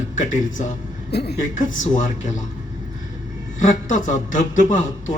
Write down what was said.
कटेरीचा एकच वार केला. रक्ताचा धबधबा.